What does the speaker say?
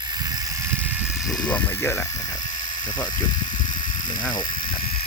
ลุล่วงไปเยอะแล้วนะครับ เฉพาะจุด 156 นะครับ